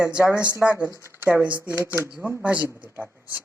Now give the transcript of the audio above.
ज्यावेळेस लागेल त्यावेळेस ती एक एक घेऊन भाजीमध्ये टाकायची.